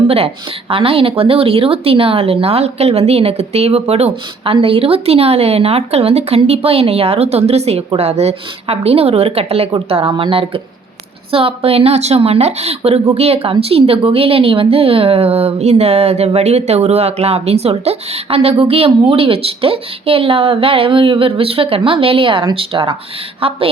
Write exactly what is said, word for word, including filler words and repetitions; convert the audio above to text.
விரும்புகிறேன். ஆனால் எனக்கு வந்து ஒரு இருபத்தி நாலு நாட்கள் வந்து எனக்கு தேவைப்படும். அந்த இருபத்தி நாலு நாட்கள் வந்து கண்டிப்பாக என்னை யாரும் தொந்தரவு செய்யக்கூடாது அப்படின்னு அவர் ஒரு கட்டளை கொடுத்தாராம் மன்னருக்கு. ஸோ அப்போ என்னாச்சு, மன்னர் ஒரு குகையை காமிச்சு, இந்த குகையில் நீ வந்து இந்த வடிவத்தை உருவாக்கலாம் அப்படின்னு சொல்லிட்டு அந்த குகையை மூடி வச்சுட்டு எல்லா வே இவர் விஸ்வகர்மா வேலையை ஆரம்பிச்சிட்டாராம். அப்போ.